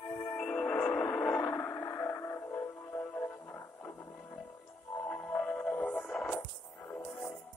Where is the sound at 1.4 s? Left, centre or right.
Left.